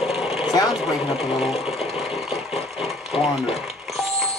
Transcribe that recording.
Sounds breaking up a little. 400.